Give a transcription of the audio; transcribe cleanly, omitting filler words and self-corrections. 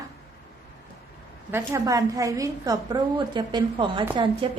รัฐบาลไทยวิ่งกับรูดจะเป็นของอาจารย์เจี๊ยบ